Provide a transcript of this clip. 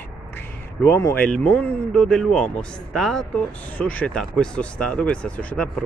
L'uomo è il mondo dell'uomo, Stato, società. Questo Stato, questa società.